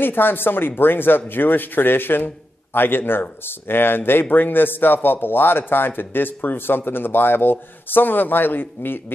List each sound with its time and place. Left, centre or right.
0.0 s speech: left